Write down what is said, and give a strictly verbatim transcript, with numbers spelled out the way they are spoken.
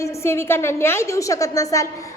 सेविकांना न्याय देऊ शकत नसाल.